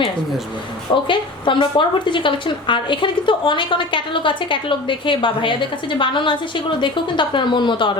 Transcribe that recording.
কমে আসবে, হ্যাঁ। ওকে, তো আমরা পরবর্তী যে কালেকশন, আর এখানে কিন্তু অনেক অনেক ক্যাটালগ আছে, ক্যাটালগ দেখে বা ভাইয়াদের কাছে যে বানানো আছে সেগুলো দেখেও কিন্তু আপনারা মন মতো অর্ডার।